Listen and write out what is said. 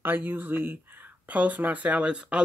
I usually post my salads. I